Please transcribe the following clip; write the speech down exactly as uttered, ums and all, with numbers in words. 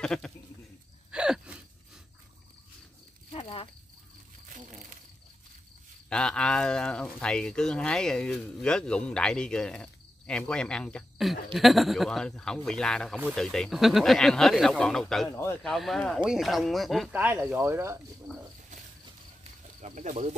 Hết hả? À, à, thầy cứ hái rớt rụng đại đi rồi em có em ăn cho. Không bị la đâu, không có tự tiện. Thầy ăn hết thì đâu còn đâu tự. Nổi hay không á? Nổi hay không á? Bốn cái là rồi đó. Gặp mấy cái bự.